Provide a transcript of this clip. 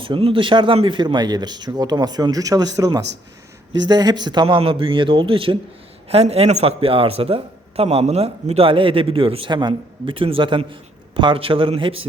Dışarıdan bir firmaya gelir. Çünkü otomasyoncu çalıştırılmaz. Bizde hepsi tamamı bünyede olduğu için en ufak bir arızada tamamını müdahale edebiliyoruz. Hemen bütün zaten parçaların hepsi.